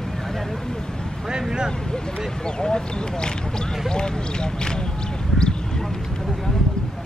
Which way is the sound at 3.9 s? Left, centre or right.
Centre.